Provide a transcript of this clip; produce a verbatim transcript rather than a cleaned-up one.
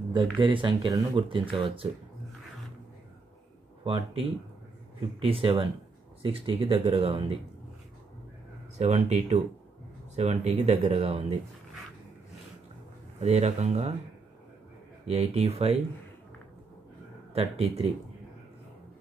దగ్గరి సంఖ్యలను గుర్తించవచ్చు. Forty fifty seven సిక్స్టీకి దగ్గరగా ఉంది. సెవెంటీ టూ సెవెంటీకి దగ్గరగా ఉంది. అదే రకంగా eighty five thirty three.